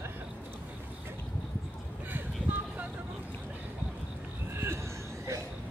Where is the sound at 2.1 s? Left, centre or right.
Right.